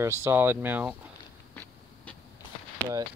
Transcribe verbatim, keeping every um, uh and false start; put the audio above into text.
A solid mount, but